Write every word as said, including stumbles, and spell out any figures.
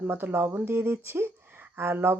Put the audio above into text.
মতো লবণ দিয়ে দিচ্ছি। আর লবণ।